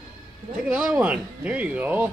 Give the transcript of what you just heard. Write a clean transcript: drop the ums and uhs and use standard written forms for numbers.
Take another one. There you go.